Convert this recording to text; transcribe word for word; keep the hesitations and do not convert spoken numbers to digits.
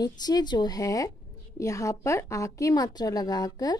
नीचे जो है यहाँ पर आ की मात्रा लगाकर।